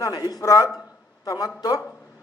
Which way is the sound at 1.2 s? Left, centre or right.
Left.